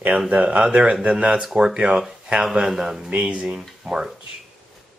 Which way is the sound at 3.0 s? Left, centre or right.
Right.